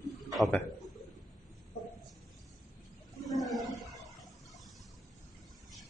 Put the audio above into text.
Okay.